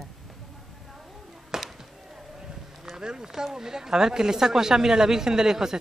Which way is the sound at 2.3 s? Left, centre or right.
Centre.